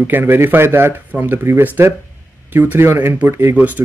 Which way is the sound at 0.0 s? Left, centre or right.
Right.